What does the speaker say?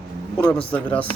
Buramızda biraz.